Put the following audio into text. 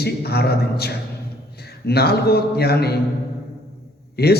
ఆరాధించాడు. నాలుగో జ్ఞాని.